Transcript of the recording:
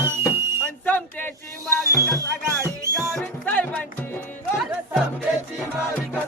आणि समतेची महाविकास आघाडी गावित साहेबांची. समतेची महाविकास.